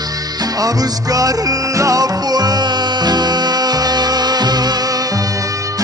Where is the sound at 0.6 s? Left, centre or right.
Right.